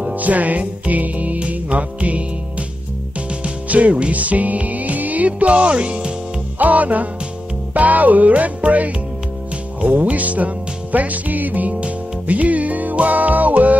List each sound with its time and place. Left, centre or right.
0.1 s music: right
3.4 s music: right